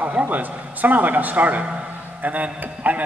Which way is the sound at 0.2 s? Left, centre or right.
Right.